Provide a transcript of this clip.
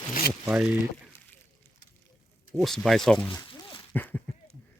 โอ้ไฟ โอ้สบายซองนะ